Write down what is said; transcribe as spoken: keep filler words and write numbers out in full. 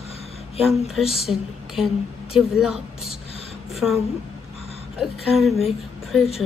Young person can develop from academic pressure.